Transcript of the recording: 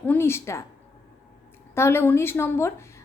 19টা। তাহলে 19 নম্বর।